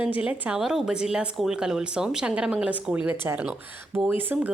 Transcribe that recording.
5-ലെ ചവറ ഉപജില്ലാ സ്കൂൾ കലോത്സവം ശങ്കരമംഗലം സ്കൂളിൽ വെച്ചായിരുന്നു. ബോയ്സും